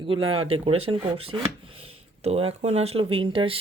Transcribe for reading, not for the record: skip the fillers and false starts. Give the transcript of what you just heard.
এগুলা ডেকোরেশন করছি। তো এখন আসলে উইন্টার।